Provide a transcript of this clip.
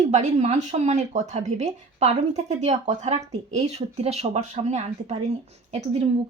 বাড়ির মান সম্মানের কথা ভেবে পারমিতাকে দেওয়া কথা রাখতে এই সত্যিটা সবার সামনে আনতে পারেনি। এতদিন মুখ।